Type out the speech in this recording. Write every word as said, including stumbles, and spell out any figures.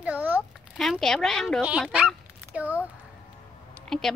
Được. Không, kẹo đó ăn được mà con. Được. Ăn kẹo.